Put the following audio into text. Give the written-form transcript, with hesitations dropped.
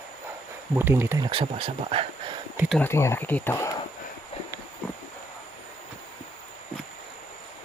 Buti hindi tayo nagsaba-saba. Dito natin yan nakikita.